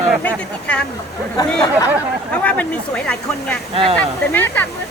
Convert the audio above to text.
ไม่ยุติธรรมนี่เพราะว่ามันมีสวยหลายคนไง แต่นี้ จับมือ